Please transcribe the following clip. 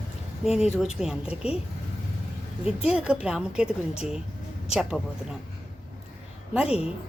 నేను ఈరోజు మీ అందరికీ విద్య యొక్క ప్రాముఖ్యత గురించి చెప్పబోతున్నాను. మరి.